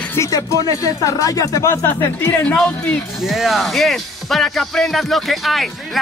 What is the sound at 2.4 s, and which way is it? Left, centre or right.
Speech, centre.